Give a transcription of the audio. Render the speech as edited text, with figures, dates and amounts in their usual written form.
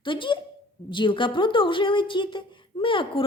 Тоді бджілка продовжує летіти. Ми акуратно.